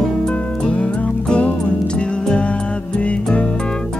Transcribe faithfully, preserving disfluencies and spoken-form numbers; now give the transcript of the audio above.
Where I'm going till I've been.